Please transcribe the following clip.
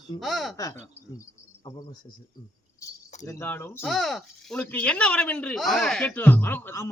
அப்புறமா சரி, சரி. இருந்தாலும் உனக்கு என்ன வரம் என்று கேட்டு வரம்.